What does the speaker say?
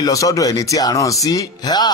Lọ sọ́dọ̀ ẹni tí a rán sí.